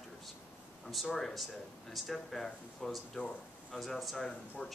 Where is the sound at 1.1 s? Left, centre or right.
Centre.